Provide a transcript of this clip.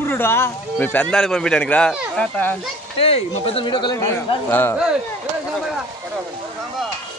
మీ పెద్దాన్ని పంపించడానికి రా. మా పెద్ద వీడియో కాల్.